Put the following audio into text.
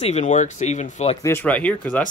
Even works even for like this right here, because I